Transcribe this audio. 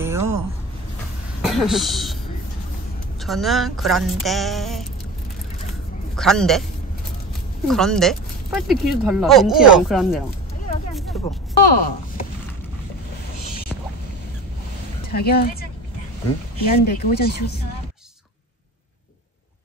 저는 그란데. 그란데? 그런데? 빨대 길이도 달라. 벤티랑 우와. 그란데랑. 대박. 자기야. 응? 미안한데 교정 쉬었어.